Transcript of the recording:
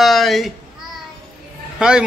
Hi. Hi.